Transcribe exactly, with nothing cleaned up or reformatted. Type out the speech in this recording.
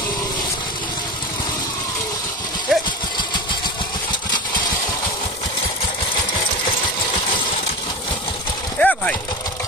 ए, ए भाई।